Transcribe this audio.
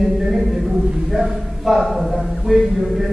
Eminentemente pubblica fatta da quegli organismi.